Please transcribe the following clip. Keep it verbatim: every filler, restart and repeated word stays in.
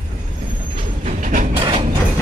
(no speech)